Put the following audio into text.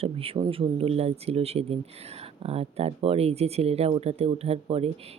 ভীষণ সুন্দর লাগছিল সেদিন। আর তারপর এই যে ছেলেরা ওটাতে ওঠার পরে।